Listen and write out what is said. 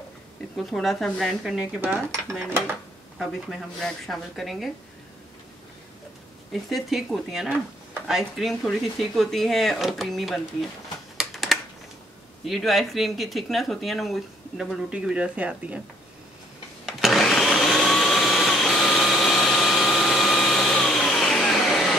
इसको थोड़ा सा ब्लेंड करने के बाद मैंने अब इसमें हम ब्रेड शामिल करेंगे। इससे थिक होती है ना आइसक्रीम, थोड़ी सी थिक होती है और क्रीमी बनती है। ये जो आइसक्रीम की थिकनेस होती है ना वो डबल रोटी की वजह से आती है।